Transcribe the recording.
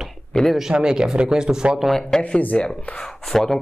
Beleza? Eu chamei aqui, a frequência do fóton é F0. O fóton